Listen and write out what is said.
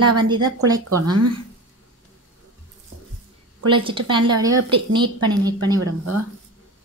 நல்லா வந்து இதை குழைக்கணும். குழைச்சிட்டு நல்ல வடிவாக இப்படி நீட் பண்ணி நீட் பண்ணி விடுங்க.